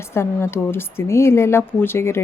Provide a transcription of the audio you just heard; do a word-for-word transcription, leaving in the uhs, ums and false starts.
ದೇವಸ್ಥಾನನ ತೋರಿಸ್ತೀನಿ. ಇಲ್ಲೆಲ್ಲ ಪೂಜೆಗೆ.